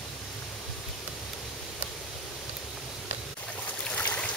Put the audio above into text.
(no speech)